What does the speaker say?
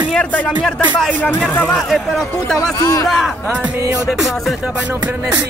Mierda y la mierda va y la mierda va, es para puta basura. Ay mío, de paso esta vaina un frenesí.